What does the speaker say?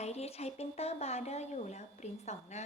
ที่ใช้ปรินเตอร์ Brother อยู่แล้วปริ้นสองหน้า